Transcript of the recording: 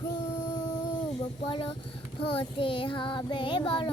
খুব বড় হতে হবে বড়।